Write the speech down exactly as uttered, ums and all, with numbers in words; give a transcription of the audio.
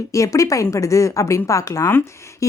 எப்படி பயன்படுது அப்படின்னு பார்க்கலாம்.